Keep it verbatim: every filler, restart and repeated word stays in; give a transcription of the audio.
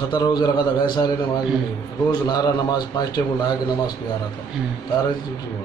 सत्रह रोजे रखा था, गए साल नमाज में नहीं, रोज़ नहा रहा नमाज, पांच टाइम को नहा के नमाज को जा रहा था। तारा।